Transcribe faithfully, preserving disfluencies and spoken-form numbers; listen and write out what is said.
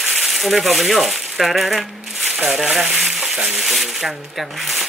오늘 밥은요. 따라랑 따라랑 깡깡깡.